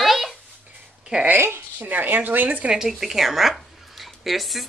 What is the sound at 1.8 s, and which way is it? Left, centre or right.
Speech, right.